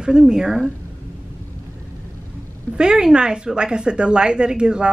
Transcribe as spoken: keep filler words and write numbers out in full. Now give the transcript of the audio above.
For the mirror. Very nice, but like I said, the light that it gives off.